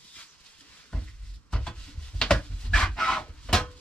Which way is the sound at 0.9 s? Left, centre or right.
Left.